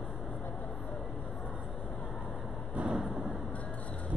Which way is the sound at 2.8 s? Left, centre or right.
Right.